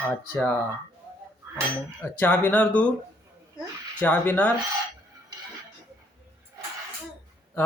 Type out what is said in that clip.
अच्छा, मग चहा पिणार तू? चहा पिणार?